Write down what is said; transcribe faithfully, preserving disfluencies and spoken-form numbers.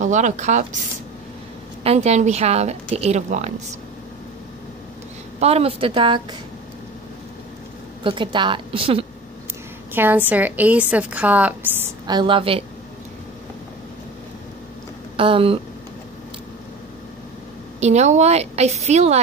A lot of cups. And then we have the Eight of Wands. Bottom of the deck. Look at that. Cancer, Ace of Cups. I love it. Um, you know what? I feel like